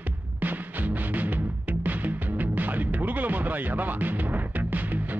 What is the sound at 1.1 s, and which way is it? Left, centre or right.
Music, right.